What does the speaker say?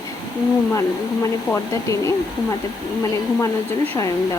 ঘুমানো, মানে পর্দা টেনে ঘুমাতে, মানে ঘুমানোর জন্য শয়ন দেওয়া।